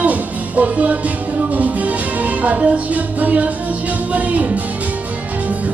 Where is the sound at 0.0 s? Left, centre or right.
Right.